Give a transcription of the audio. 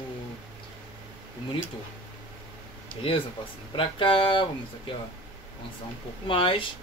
monitor. Beleza? Passando para cá, vamos aqui, ó, avançar um pouco mais.